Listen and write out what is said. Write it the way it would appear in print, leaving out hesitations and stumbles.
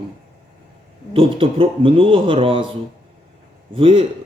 Тобто минулого разу ви.